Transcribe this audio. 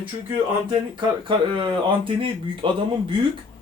Çünkü anteni büyük, adamın büyük.